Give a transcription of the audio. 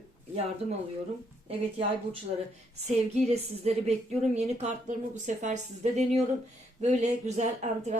Yardım alıyorum. Evet yay burçları, sevgiyle sizleri bekliyorum. Yeni kartlarımı bu sefer sizde deniyorum. Böyle güzel.